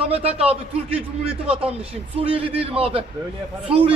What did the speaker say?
Ahmet Ak abi, Türkiye Cumhuriyeti vatandaşıyım. Suriyeli değilim abi. Böyle yaparak. Suriye.